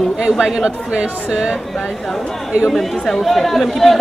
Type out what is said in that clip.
E ou pa gen lòt frè, sè, bagay sa yo? E yo menm, kisa yo fè? Ou menm ki pi.